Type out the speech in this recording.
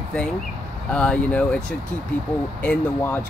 Thing. You know, it should keep people in the watch.